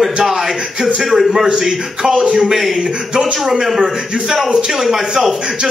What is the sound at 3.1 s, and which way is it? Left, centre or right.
Speech, right.